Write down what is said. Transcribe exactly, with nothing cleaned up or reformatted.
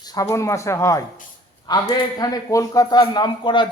শ্রাবণ মাসে হয়। আগে এখানে কলকাতার নাম করা।